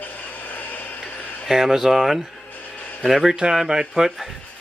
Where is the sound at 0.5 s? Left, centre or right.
Left.